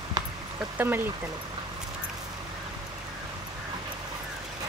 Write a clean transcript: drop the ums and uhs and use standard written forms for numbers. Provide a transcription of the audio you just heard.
கொத்தமல்லி தழை.